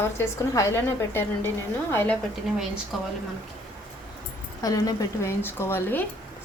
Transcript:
Cover చేసుకుని హైలోనే పెట్టానండి నేను. హైలో పెట్టిన వేయించుకోవాలి, మనకి హైలోనే పెట్టి వేయించుకోవాలి.